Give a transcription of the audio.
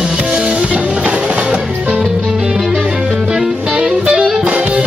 (no speech)